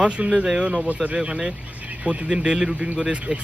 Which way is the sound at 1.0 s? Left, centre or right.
Centre.